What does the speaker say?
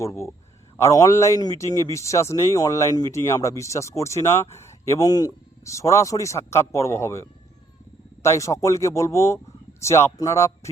করব। আর অনলাইন মিটিংয়ে বিশ্বাস নেই, অনলাইন মিটিংয়ে আমরা বিশ্বাস করছি না এবং সরাসরি সাক্ষাৎ পর্ব হবে। তাই সকলকে বলবো যে আপনারা।